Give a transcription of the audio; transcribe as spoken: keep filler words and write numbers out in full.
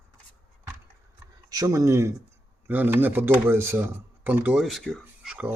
Що мені реально не подобається в пандорівських шкафах?